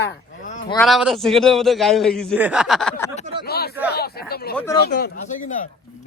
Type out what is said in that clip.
ঠোঙার মধ্যে সেকেন্ডের মধ্যে গায়ে হয়ে গেছে। আছে কি না?